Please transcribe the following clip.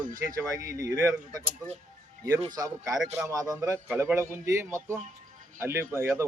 ವಿಶೇಷವಾಗಿ ಇಲ್ಲಿ ಹಿರಿಯರು ಇರ್ತಕ್ಕಂಥದ್ದು ಏರು ಸಾಬ್ರ ಕಾರ್ಯಕ್ರಮ ಆದಂದ್ರೆ ಕಳಬೆಳಗುಂದಿ ಮತ್ತು ಅಲ್ಲಿ.